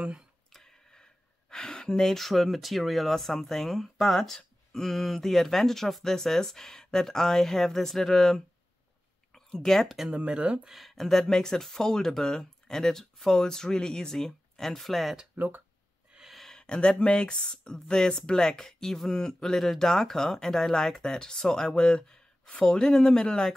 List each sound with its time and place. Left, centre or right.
0.5 s tick-tock: centre
1.5 s speech: centre
10.1 s speech: right
10.7 s speech: centre
15.3 s speech: right
16.3 s a sound: centre
16.5 s speech: centre